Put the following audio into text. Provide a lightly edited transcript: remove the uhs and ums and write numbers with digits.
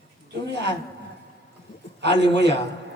তুমি আলিম হইয়া।